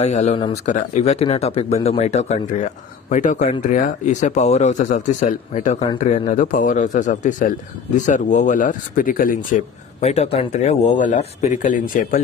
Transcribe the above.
Hi, hello, ನಮಸ್ಕಾರ. ಇವತ್ತಿನ topic ಬಂದು mitochondria. Mitochondria is a power houses of the cell. Mitochondria ಅನ್ನೋದು power houses of the cell. This are oval or spherical in shape. Mitochondria oval or spherical in ಶೇಪಲ್ಲಿ.